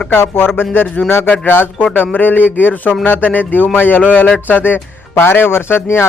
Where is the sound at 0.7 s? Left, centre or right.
Left.